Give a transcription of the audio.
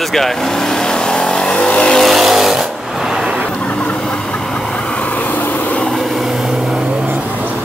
This guy.